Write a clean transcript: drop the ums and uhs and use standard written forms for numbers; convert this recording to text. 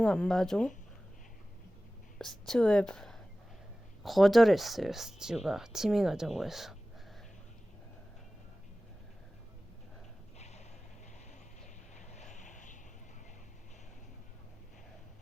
안 봐줘? 스튜에 거절했어요. 스튜가 티밍하자고 해서.